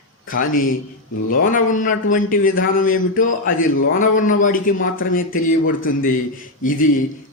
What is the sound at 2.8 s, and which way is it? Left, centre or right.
A man's voice, left.